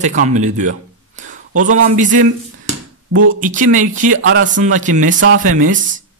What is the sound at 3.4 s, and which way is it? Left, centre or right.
A man's voice, centre.